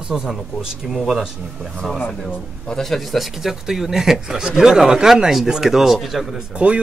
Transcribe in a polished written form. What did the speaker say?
麻生さんのこう色毛話にこれ花が咲きます。私は実は色弱というね、色がわかんないんですけど、こういう。